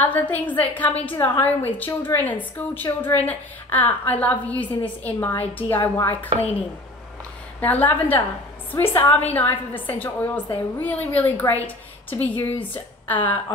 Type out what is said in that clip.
Other things that come into the home with children and school children, I love using this in my DIY cleaning. Now lavender, Swiss Army knife of essential oils. They're really, really great to be used on